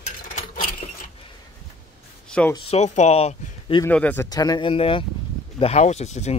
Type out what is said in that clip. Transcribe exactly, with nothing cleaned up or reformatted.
So, so far, even though there's a tenant in there, the house is in.